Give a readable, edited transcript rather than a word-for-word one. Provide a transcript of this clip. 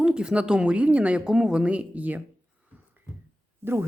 На тому рівні, на якому вони є. Друге.